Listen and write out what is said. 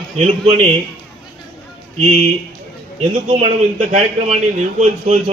నిలుపుకొని ఈ ఎందుకు మనం ఇంత కార్యక్రమాన్ని నిలుపుకోవాల్సి.